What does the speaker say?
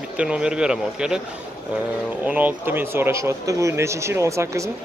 Bitta nomer beraman, akalar. 16 000 so'rashyapti. Bu nechinchi yil, 18mi?